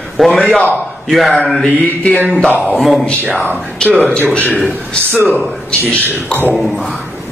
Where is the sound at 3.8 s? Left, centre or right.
Left.